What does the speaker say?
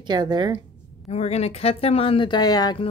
Together, and we're going to cut them on the diagonal.